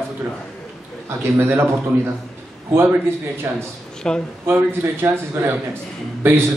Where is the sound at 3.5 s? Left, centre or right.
Right.